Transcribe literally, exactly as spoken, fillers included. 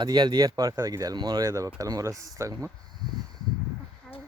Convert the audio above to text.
Hadi gel diğer parka da gidelim. Oraya da bakalım. Orası ıslak mı? Bakalım.